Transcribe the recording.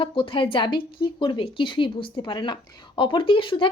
কোথায় যাবে, কি করবে কিছুই বুঝতে পারে না। অপরদিকে সুধা।